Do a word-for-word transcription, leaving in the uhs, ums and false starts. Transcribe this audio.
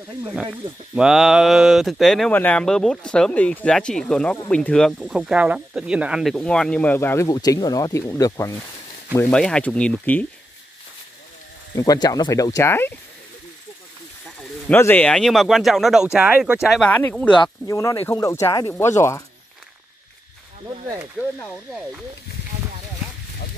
Mà thực tế nếu mà làm bơ bút sớm thì giá trị của nó cũng bình thường, cũng không cao lắm. Tất nhiên là ăn thì cũng ngon, nhưng mà vào cái vụ chính của nó thì cũng được khoảng mười mấy hai chục nghìn một ký. Nhưng quan trọng nó phải đậu trái. Nó rẻ nhưng mà quan trọng nó đậu trái, có trái bán thì cũng được, nhưng mà nó lại không đậu trái thì cũng bó giỏ. Nó rẻ cỡ nào nó rẻ chứ.